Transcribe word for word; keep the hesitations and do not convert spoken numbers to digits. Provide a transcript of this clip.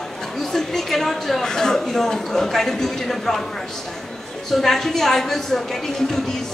You simply cannot, uh, uh, you know, kind of do it in a broad brush style. So naturally, I was uh, getting into these.